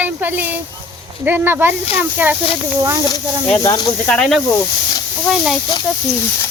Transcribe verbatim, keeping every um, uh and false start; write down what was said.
Time পাইলি দেখেন না, বাড়ির কাম কেরা করে দিব আঙ্গুর করা। এ ধান বলছে কাটাই না গো। উপায় নাই, করতেছি।